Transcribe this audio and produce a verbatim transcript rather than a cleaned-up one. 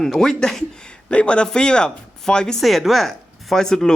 อุ้ยได้ได้มาดาฟี่แบบฟอยล์พิเศษด้วย ฟอยล์สุดหรู